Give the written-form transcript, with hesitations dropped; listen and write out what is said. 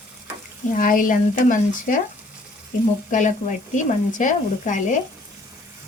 ఈ ఆయిల్ అంతా మంచిగా ఈ ముక్కలకు పట్టి మంచిగా ఉడకాలి.